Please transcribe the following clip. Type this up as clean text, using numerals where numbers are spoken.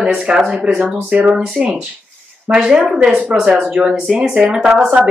Nesse caso, representa um ser onisciente. Mas dentro desse processo de onisciência, ele estava sabendo.